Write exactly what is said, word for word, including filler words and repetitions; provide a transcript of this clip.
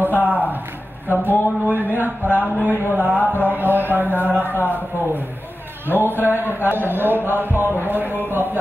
សាសម្បូរលុយមាសប្រាំលុយដុល្លារព្រមដោយបញ្ញារក្សាតកូលលោកស្រែចង្ការចំណូលបានផលរហូតចូលកប។